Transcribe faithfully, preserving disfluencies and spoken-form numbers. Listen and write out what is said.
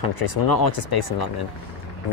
Country, so we're not all just based in London.